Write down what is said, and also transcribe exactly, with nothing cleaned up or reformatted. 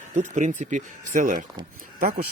Тут, в принципі, все легко. Також.